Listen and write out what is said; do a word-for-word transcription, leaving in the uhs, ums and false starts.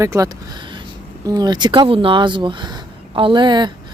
Наприклад, м, цікаву назву. Але.